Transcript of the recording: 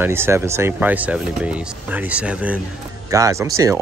97, same price, 70 beans. 97. Guys, I'm seeing